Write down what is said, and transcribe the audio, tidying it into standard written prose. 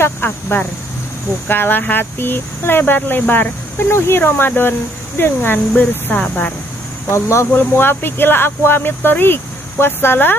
Akbar. Bukalah hati lebar-lebar, penuhi Ramadan dengan bersabar. Wallahul muwaffiq ila aqwamit thoriq. Wassalam.